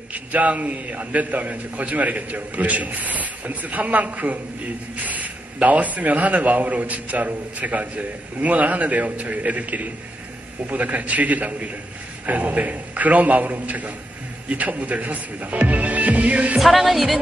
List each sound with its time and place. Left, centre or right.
0.1 s speech: right
16.5 s speech: centre